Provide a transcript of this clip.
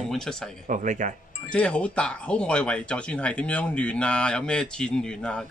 門出世嘅。哦，理解。即係好大好外圍，就算係點樣亂啊，有咩戰亂啊。